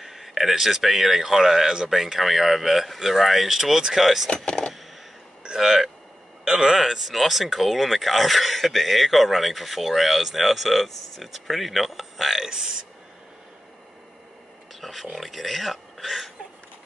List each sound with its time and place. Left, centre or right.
0.0 s speech: centre
4.5 s a sound: centre
5.6 s a man's voice: centre
12.4 s speech: centre
14.7 s speech: centre